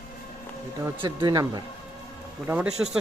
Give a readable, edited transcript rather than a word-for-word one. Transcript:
এটা হচ্ছে 2 নাম্বার, মোটামুটি সুস্থ।